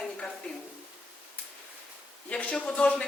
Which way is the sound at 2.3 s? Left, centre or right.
Left.